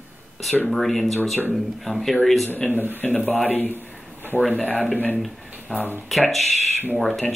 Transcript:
Certain meridians or certain areas in the body or in the abdomen catch more attention.